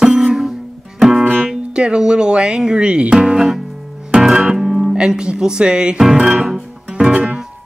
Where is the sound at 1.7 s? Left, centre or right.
Centre.